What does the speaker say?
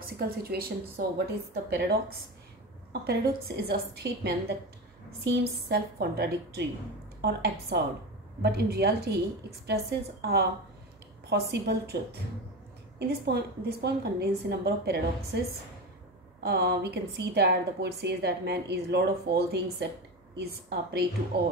Paradoxical situation. So what is the paradox? A paradox is a statement that seems self-contradictory or absurd, but in reality expresses a possible truth. In this poem, this poem contains a number of paradoxes. We can see that the poet says that man is lord of all things, that is a prey to all.